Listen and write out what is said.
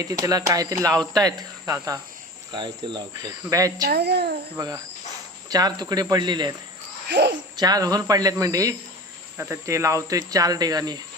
ते त्याला काय ते लावतायत काका. काय ते लावतायत? बॅच बघा, चार तुकडे पडलेले आहेत, चार होल पडलेत म्हणजे. आता ते लावतोय चार ठिकाणी.